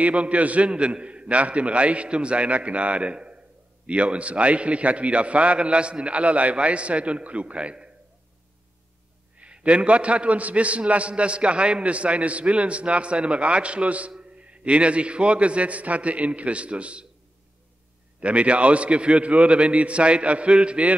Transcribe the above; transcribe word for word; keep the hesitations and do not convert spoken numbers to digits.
Vergebung der Sünden nach dem Reichtum seiner Gnade, die er uns reichlich hat widerfahren lassen in allerlei Weisheit und Klugheit. Denn Gott hat uns wissen lassen das Geheimnis seines Willens nach seinem Ratschluss, den er sich vorgesetzt hatte in Christus, damit er ausgeführt würde, wenn die Zeit erfüllt wäre.